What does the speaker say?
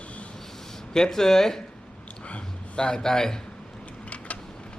เผ็ดเสย ตายตาย